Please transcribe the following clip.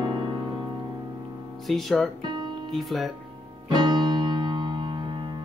C sharp, E flat.